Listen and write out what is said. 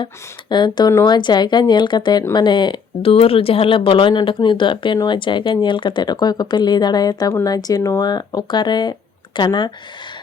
ᱛᱚ ᱱᱚᱣᱟ ᱡᱟᱭᱜᱟ ᱧᱮᱞ ᱠᱟᱛᱮᱫ, ᱢᱟᱱᱮ ᱫᱩᱣᱟᱹᱨ ᱡᱟᱦᱟᱸ ᱞᱮ ᱵᱚᱞᱚᱭᱮᱱᱟ, ᱚᱸᱰᱮ ᱠᱷᱚᱱᱤᱧ ᱩᱫᱩᱜ ᱟᱯᱮᱭᱟ᱾ ᱱᱚᱣᱟ ᱡᱟᱭᱜᱟ ᱧᱮᱞ ᱠᱟᱛᱮᱫ ᱚᱠᱚᱭ ᱠᱚᱯᱮ ᱞᱟᱹᱭ ᱫᱟᱲᱮᱭᱟᱛᱟᱵᱚᱱᱟ ᱡᱮ ᱱᱚᱣᱟ ᱚᱠᱟᱨᱮ ᱠᱟᱱᱟ?